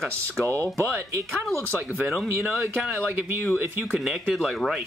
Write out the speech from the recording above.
a skull, but it kind of looks like Venom, you know? It kind of like if you connected like right